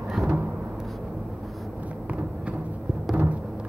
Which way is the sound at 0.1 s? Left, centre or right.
Centre.